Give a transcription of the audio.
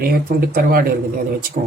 ஒரே ஒரு துண்டு கருவாடு இருக்குது, அதை வச்சுக்குவோம்.